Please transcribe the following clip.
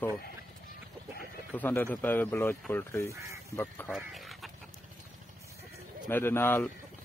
تساں ݙیہدے پئے وے بلوچ پولٹری بکھر۔ میݙے نال۔